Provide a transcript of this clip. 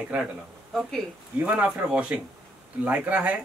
Lycra डला हुआ। Okay. Even after washing तो लाइक्रा है।